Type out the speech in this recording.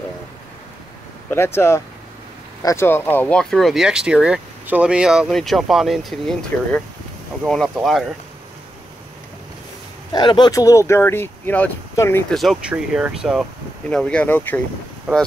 But that's a walkthrough of the exterior. So let me jump on into the interior. I'm going up the ladder. Yeah, the boat's a little dirty. You know, it's underneath this oak tree here, so you know we got an oak tree. But as